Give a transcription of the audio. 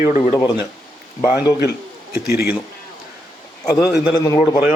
വിട പറഞ്ഞ് ബാങ്കോക്കിൽ എത്തിയിരിക്കുന്നു. അത് ഇന്നലെ നിങ്ങളോട് പറയാൻ.